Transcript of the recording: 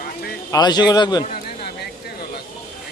250 করে রাখবেন?